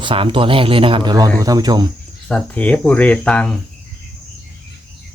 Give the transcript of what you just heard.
สามตัวแรกเลยนะครับ เดี๋ยวรอดูท่านผู้ชม สัตเถปุเรตัง